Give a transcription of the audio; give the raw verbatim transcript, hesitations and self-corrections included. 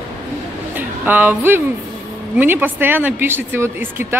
Вы мне постоянно пишете вот из Китая.